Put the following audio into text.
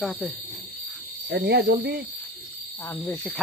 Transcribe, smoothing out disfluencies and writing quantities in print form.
এ নিয়ে আয় জলদি। আমি বেশি।